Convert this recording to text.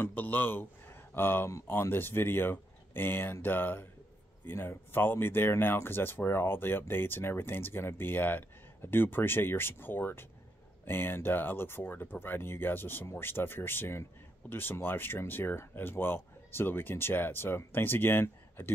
Below on this video, and you know, follow me there now, because that's where all the updates and everything's going to be at. I do appreciate your support, and I look forward to providing you guys with some more stuff here soon. We'll do some live streams here as well so that we can chat. So thanks again. I do.